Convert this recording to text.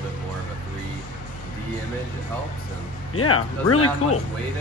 Bit more of a 3D image, it helps. And yeah, really cool.